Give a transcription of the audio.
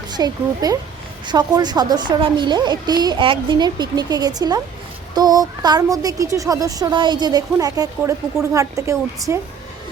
সেই গ্রুপের সকল সদস্যরা মিলে একটি একদিনের পিকনিকে গেছিলাম। তো তার মধ্যে কিছু সদস্যরা এই যে দেখুন এক এক করে পুকুর ঘাট থেকে উঠছে।